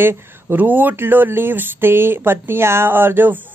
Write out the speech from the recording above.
Root लो leaves थी, पत्तियां और जो।